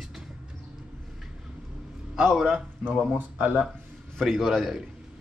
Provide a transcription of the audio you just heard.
Ahora nos vamos a la freidora de aire.